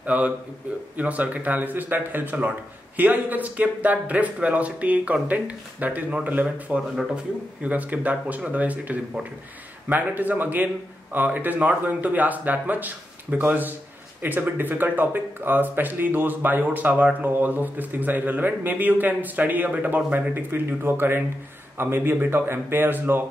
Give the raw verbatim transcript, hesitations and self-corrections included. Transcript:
uh, you know, circuit analysis, that helps a lot. Here you can skip that drift velocity content, that is not relevant for a lot of you. You can skip that portion, otherwise it is important. Magnetism, again, uh, it is not going to be asked that much because it's a bit difficult topic, uh, especially those Biot, Savart law, all of these things are irrelevant. Maybe you can study a bit about magnetic field due to a current, uh, maybe a bit of Ampere's law.